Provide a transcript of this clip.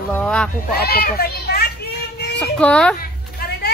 Allah, aku kok apa-apa. Sego.